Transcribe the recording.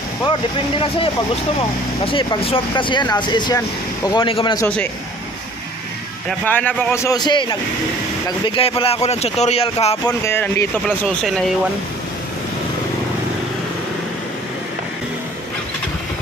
Oh, depende na sa'yo pag gusto mo. Kasi pag swap kasi yan, as is yan. Kukunin ko man ang susi. Napahanap ako susi. Nagbigay pala ako ng tutorial kahapon, kaya nandito pala susi na iwan.